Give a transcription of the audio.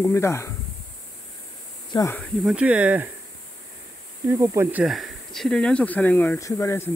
입니다. 자, 이번 주에 일곱 번째 7일 연속 산행을 출발했습니다.